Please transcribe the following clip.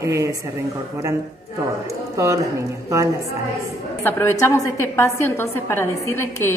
Se reincorporan todos los niños, todas las salas. Aprovechamos este espacio entonces para decirles que